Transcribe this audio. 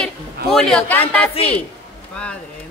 Julio canta así. Padre.